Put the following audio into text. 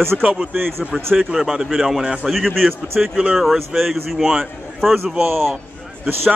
There's a couple of things in particular about the video I want to ask about. You can be as particular or as vague as you want. First of all, the shot.